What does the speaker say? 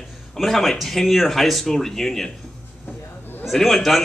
I'm gonna have my 10-year high school reunion. Has anyone done